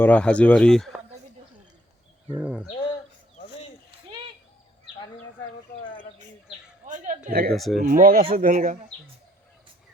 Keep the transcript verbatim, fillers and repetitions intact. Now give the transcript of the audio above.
হাজিবাড়ি। হ্যাঁ, ঠিক আছে। মগ আছে দেন গা।